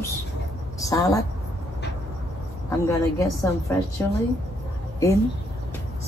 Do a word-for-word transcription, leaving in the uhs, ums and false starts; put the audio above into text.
Salad. I'm gonna get some fresh chili in.